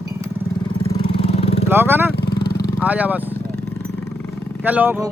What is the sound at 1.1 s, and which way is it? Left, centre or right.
Vehicle, left.